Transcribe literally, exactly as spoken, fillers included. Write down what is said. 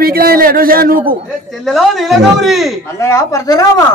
నువ్వు చెల్లెలా నీలగౌరి. అన్నయ్య పరశురామ.